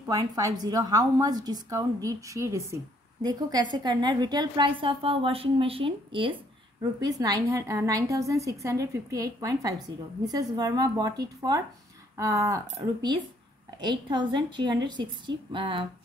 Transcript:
50. How much discount did she receive? देखो कैसे करना है। Retail price of a washing machine is ₹9658.50. Mrs. Verma bought it for ₹8360.